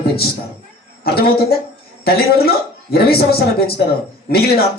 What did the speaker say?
పెంచుతారు. అర్థమవుతుందా? తల్లిదండ్రులు 20 సంవత్సరాలు పెంచుతారు. మిగిలిన.